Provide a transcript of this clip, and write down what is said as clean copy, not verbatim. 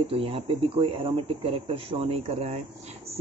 तो यहाँ पे भी कोई aromatic character show नहीं कर रहा है।